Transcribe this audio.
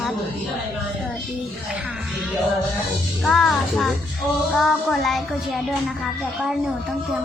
สวัสดีค่ะ ก็ฝากก็กดไลค์กดแชร์ด้วยนะครับแต่ก็หนูต้องเตรียม